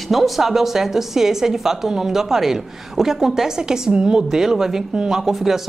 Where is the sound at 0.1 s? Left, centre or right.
Centre.